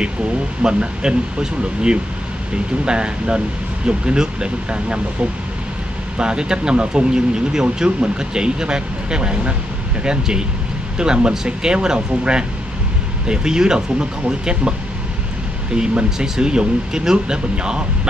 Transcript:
Của mình in với số lượng nhiều thì chúng ta nên dùng cái nước để chúng ta ngâm đầu phun. Và cái cách ngâm đầu phun như những cái video trước mình có chỉ các bạn đó, các anh chị, tức là mình sẽ kéo cái đầu phun ra, thì ở phía dưới đầu phun nó có một cái két mực, thì mình sẽ sử dụng cái nước để mình nhỏ.